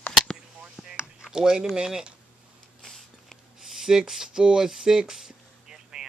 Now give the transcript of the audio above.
646. Wait a minute. 646. Yes, ma'am.